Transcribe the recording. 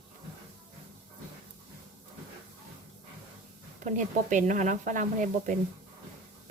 เพิ่นเฮ็ดบ่เป็นเนาะค่ะเนาะฝรั่งเพิ่นเฮ็ดบ่เป็น